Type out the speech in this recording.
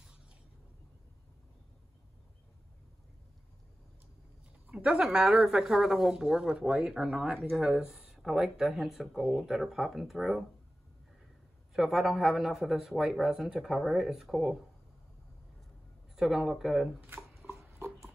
It doesn't matter if I cover the whole board with white or not, because I like the hints of gold that are popping through. So if I don't have enough of this white resin to cover it, it's cool. Still gonna look good.